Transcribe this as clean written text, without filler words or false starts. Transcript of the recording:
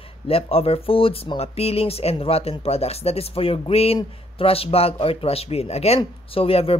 leftover foods, mga peelings, and rotten products. That is for your green trash bag or trash bin. Again, so we have your